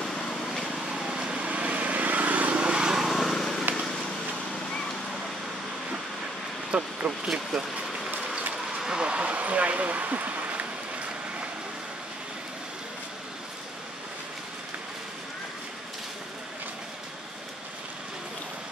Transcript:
ថតគ្រប់คลิปទៅគ្រប់ថ្ងៃនេះ។